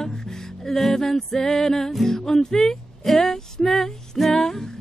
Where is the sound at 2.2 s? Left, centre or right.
Centre.